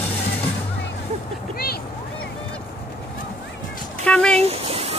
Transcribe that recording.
Coming.